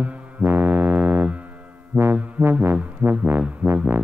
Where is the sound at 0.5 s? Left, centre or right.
Right.